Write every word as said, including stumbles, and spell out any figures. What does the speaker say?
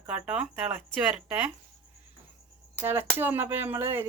കേട്ടോ. തിളച്ച് വരട്ടെ. തിളച്ച് വന്നപ്പോൾ നമ്മൾ.